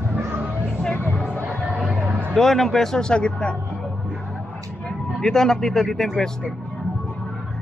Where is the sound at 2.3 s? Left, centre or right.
Centre.